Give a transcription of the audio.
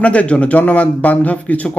আপনাদের জন্য জনবান্ধব কিছু।